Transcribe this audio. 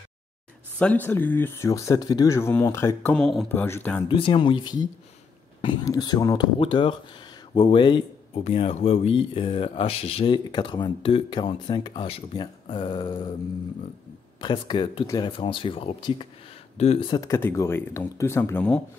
Salut, salut! Sur cette vidéo, je vais vous montrer comment on peut ajouter un deuxième Wi-Fi sur notre routeur Huawei ou bien Huawei HG8245H ou bien presque toutes les références fibre optique de cette catégorie. Donc tout simplement,